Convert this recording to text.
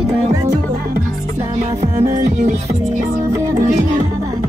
Now my family was free.